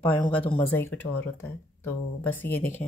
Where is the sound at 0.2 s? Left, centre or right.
Centre.